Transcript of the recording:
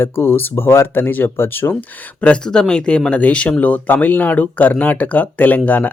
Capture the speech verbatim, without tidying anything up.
శుభవార్తని చెప్పొచ్చు. ప్రస్తుతం అయితే మన దేశంలో తమిళనాడు, కర్ణాటక, తెలంగాణ.